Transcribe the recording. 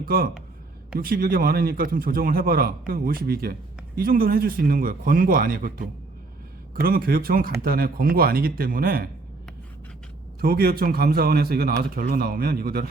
61개 많으니까 좀 조정을 해봐라. 그럼 52개. 이 정도는 해줄 수 있는 거예요. 권고 아니에요, 그것도. 그러면 교육청은 간단해. 권고 아니기 때문에 도교육청 감사원에서 이거 나와서 결론 나오면 이거대로.